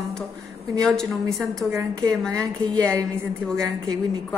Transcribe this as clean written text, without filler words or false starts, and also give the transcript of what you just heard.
Quindi oggi non mi sento granché, ma neanche ieri mi sentivo granché, quindi qua.